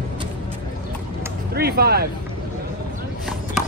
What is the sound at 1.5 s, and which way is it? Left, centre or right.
Speech, right.